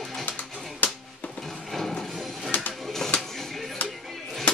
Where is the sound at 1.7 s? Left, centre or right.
Centre.